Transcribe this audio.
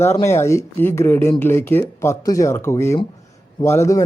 സാധാരണയായി ഈ ഗ്രേഡിയന്റിലേക്ക് 10 ചേർക്കുകയും വലത്.